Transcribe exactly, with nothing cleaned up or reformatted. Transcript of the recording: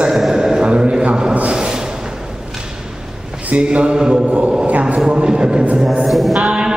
Seconded. Are there any comments? Seeing none, roll call. Councilwoman Perkins-Auguste. Aye.